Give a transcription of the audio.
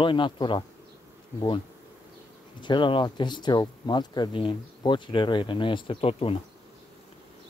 Roi natural. Bun. Și celălalt este o matcă din boci de roire, nu este tot una.